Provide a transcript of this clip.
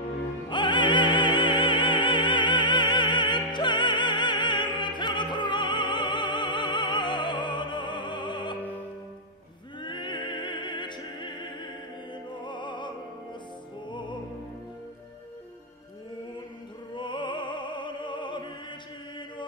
Un trono vicino.